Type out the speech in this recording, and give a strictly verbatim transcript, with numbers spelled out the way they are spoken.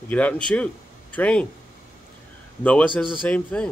Get out and shoot. Train. Noah says the same thing.